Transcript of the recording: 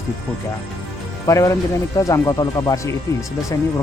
होत्या. पर्यावरण दिनानिमित्त जामगाव तालुका बार्शी येथील सदस्यांनी.